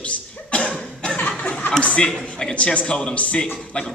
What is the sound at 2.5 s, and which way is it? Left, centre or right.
A man's voice, left.